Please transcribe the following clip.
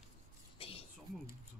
Sommerhuset.